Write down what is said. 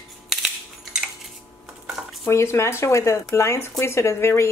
When you smash it with a lime squeezer, it's very